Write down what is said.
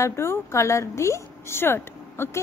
Have to color the shirt. Okay.